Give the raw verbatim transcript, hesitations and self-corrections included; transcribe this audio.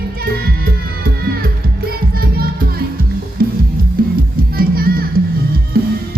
จ้า แดนเซอร์โยกหน่อย ไปจ้า